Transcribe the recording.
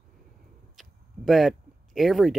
But every